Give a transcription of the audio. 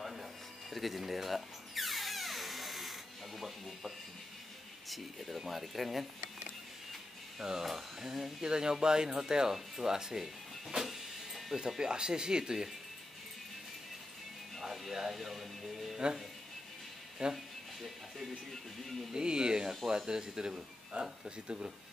Tadi ke jendela. Aku buat ngumpet sini. Ci, ada lemari keren kan? Oh, kita nyobain hotel tuh AC. Wih, tapi AC sih itu ya. AC aja mending. Hah? Hah? AC di situ dingin. Iya, nggak kuat dari situ deh, bro. Hah? Ke situ, bro.